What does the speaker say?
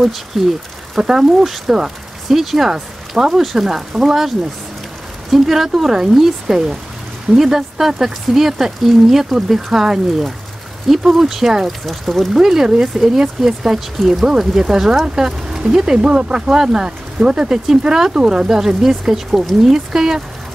Потому что сейчас повышена влажность, температура низкая, недостаток света и нету дыхания. И получается, что вот были резкие скачки, было где-то жарко, где-то и было прохладно. И вот эта температура даже без скачков низкая.